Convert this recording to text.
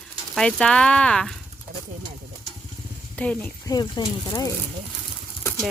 ไปจ้า เอาไปเทแม่เถอะ เทนี่เทใส่นี่ก็ได้